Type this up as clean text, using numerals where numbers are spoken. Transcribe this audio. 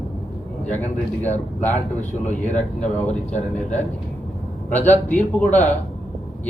జగన్ రెడ్డి గారు ప్లాంట్ విషయంలో ఏ రకంగా వ్యవహరించారనే దాన్ని ప్రజా తీర్పు కూడా.